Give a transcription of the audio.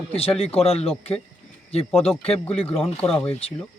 শক্তিশালী করার লক্ষ্যে যে পদক্ষেপগুলি গ্রহণ করা হয়েছিল।